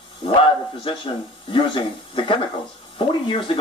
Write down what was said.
Why the physician using the chemicals? 40 years ago,